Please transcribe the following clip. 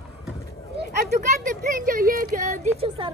Erdogan de 51 di ço.